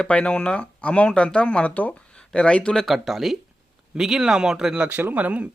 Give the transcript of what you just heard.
పైన ఉన్న అమౌంట్ అంతా మనతో అంటే రైతులే కట్టాలి. మిగిలిన అమౌంట్ 2 లక్షలు మనము.